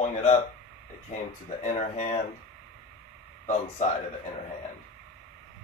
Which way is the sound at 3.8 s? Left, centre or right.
Left.